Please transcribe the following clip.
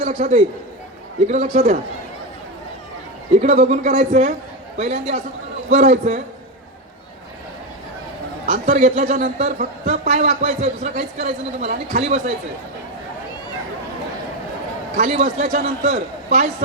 लक्षात येईल. इकडे लक्ष द्या, इकडे बघून करायचंय. पहिल्यांदा असं तुम्हाला उभं राहायचंय. अंतर घेतल्याच्या नंतर फक्त पाय वाकवायचंय, दुसरं काहीच करायचं नाही तुम्हाला. आणि खाली बसायचंय. खाली बसल्याच्या नंतर पाय.